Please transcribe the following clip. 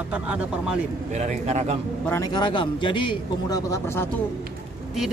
Akan ada Parmalim. Beraneka ragam. Beraneka ragam. Jadi pemuda Batak Bersatu tidak.